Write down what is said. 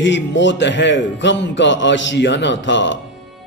ही मौत है गम का आशियाना था।